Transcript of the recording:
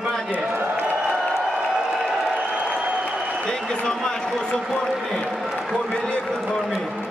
Everybody. Thank you so much who support me, who believe for me.